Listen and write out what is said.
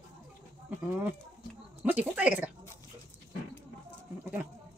মুষ্টি ফুটতে গেছে। না।